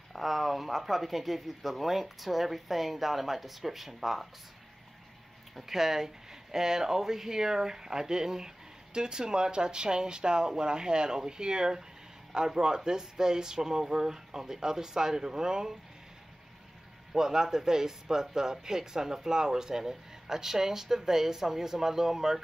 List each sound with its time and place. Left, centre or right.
0.1 s speech: centre
5.6 s speech: centre
17.1 s speech: centre